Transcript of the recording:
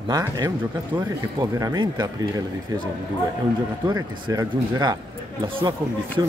Ma è un giocatore che può veramente aprire la difesa in due, è un giocatore che se raggiungerà la sua condizione